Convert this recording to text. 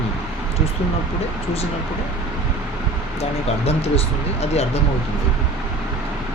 చూసినప్పుడే దానికి అర్థం తెలుస్తుంది, అది అర్థమవుతుంది.